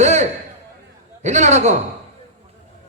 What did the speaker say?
என்ன நடக்கும்?